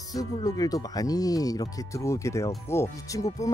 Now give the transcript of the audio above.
블루길도 많이 이렇게 들어오게 되었고, 이 친구뿐만